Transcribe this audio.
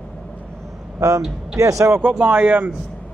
Yeah, so I've got my